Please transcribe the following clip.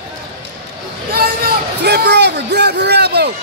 Flip her over, grab her elbow.